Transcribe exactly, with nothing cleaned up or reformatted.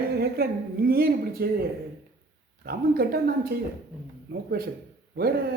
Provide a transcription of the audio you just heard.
கேட்குறேன், நீங்கள் ஏன் இப்படி செய்த? ராமன் கேட்டால் நான் செய்தேன், நோ கொஷன். வேறு.